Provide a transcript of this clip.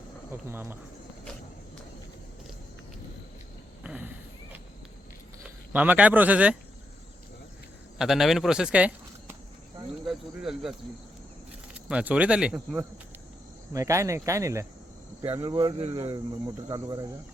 हो मामा, मामा, काय प्रोसेस आहे आता? नवीन प्रोसेस काय आहे? म्हणून काय चोरी झाली रात्री. मग चोरी झाली? मग काय नाही, काय नेलं? पॅनलवर मोटर चालू करायचा.